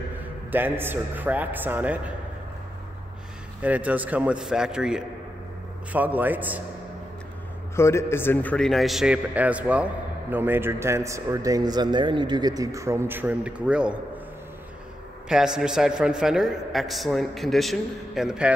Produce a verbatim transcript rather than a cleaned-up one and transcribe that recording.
dents or cracks on it. And it does come with factory fog lights. Hood is in pretty nice shape as well. No major dents or dings on there, and you do get the chrome trimmed grille. Passenger side front fender, excellent condition, and the passenger